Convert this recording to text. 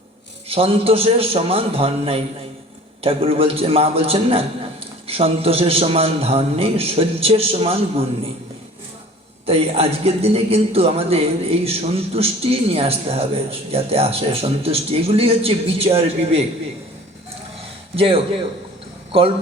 সন্তোষের সমান ধন নাই। ঠাকুর বলছে, মা বলছেন না, সন্তোষের সমান ধন নেই, সহ্যের সমান গুণ নেই। তাই আজকের দিনে কিন্তু আমাদের এই সন্তুষ্টি নিয়ে আসতে হবে, যাতে আসে সন্তুষ্টি। এগুলি হচ্ছে বিচার বিবেক। যাই হোক, কল্প।